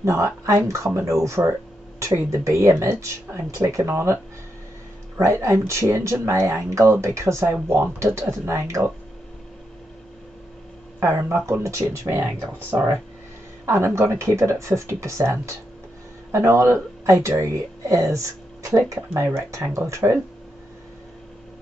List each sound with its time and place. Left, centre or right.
0.0 s speech: right
1.4 s speech: right
2.0 s speech: right
11.0 s speech: right
13.7 s speech: right